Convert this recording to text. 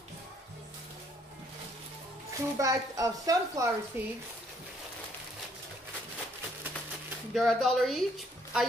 2 bags of sunflower seeds. They're $1 each. I